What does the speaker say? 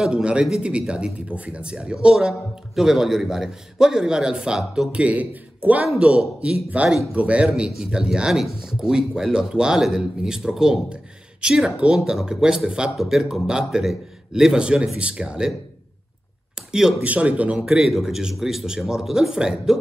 Ad una redditività di tipo finanziario. Ora, dove voglio arrivare? Voglio arrivare al fatto che quando i vari governi italiani, tra cui quello attuale del ministro Conte, ci raccontano che questo è fatto per combattere l'evasione fiscale, io di solito non credo che Gesù Cristo sia morto dal freddo.